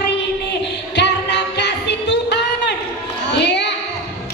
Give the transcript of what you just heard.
Hari ini karena kasih Tuhan. Iya.